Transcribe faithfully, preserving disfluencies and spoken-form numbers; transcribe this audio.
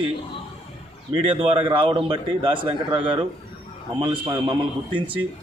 Media ద్వారా రావడం బట్టి దాసి వెంకట్రావు గారు మమ్మల్ని స్ప- మమ్మల్ని గుర్తించి.